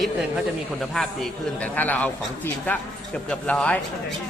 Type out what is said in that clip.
นิดนึงเขาจะมีคุณภาพดีขึ้น แต่ถ้าเราเอาของจีนก็เกือบเกือบ100